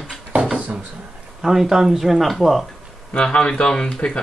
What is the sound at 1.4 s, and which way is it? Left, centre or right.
Speech, centre.